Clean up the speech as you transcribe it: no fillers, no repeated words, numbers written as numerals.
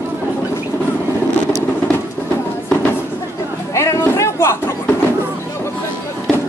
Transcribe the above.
Erano tre o quattro.